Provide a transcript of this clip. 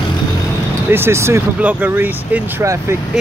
This is Superblogger Reese in traffic.